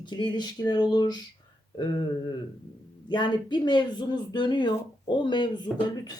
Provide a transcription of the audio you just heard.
İkili ilişkiler olur. Yani bir mevzunuz dönüyor. O mevzuda lütfen.